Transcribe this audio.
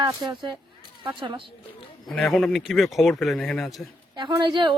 আছে হচ্ছে 5-6 মাস। মানে এখন আপনি কিভাবে খবর পেলেন এখানে আছে? এখন এই যে।